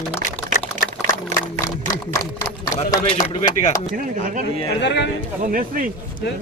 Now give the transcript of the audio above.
భర్త పెట్టి ఇప్పుడు పెట్టిగా. మేస్త్రి.